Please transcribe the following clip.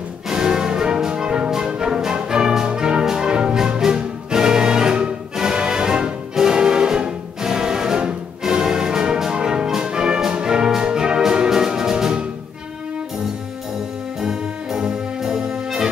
(no speech)